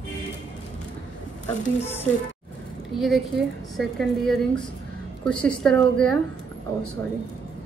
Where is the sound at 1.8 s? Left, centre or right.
Left.